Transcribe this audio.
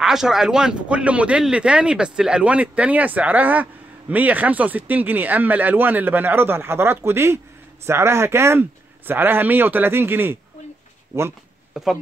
10 ألوان في كل موديل تاني، بس الألوان التانية سعرها 165 جنيه. اما الألوان اللي بنعرضها لحضراتكم دي سعرها كام؟ سعرها 130 جنيه. اتفضل.